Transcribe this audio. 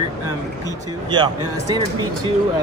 P2. Yeah. Standard P2.